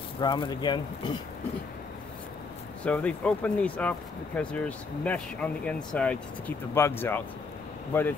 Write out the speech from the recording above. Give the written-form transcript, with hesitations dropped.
Grommet again. So they've opened these up because there's mesh on the inside to keep the bugs out. But